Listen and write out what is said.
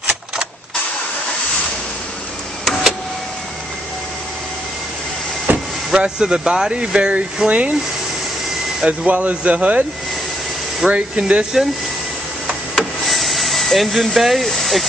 Rest of the body very clean, as well as the hood. Great condition. Engine bay.